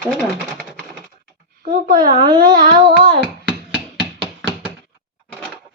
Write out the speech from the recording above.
তাই না? কি করে আমি।